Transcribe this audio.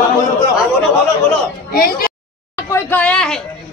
कोई गया है।